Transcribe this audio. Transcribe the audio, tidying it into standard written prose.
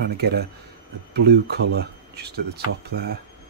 Trying to get a blue colour just at the top there.